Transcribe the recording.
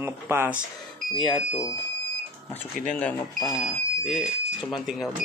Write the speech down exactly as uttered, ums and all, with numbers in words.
Ngepas. Lihat tuh, masukinnya nggak ngepas. Jadi cuma tinggal.